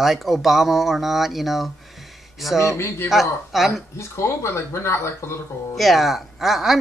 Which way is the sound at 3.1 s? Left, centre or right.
Centre.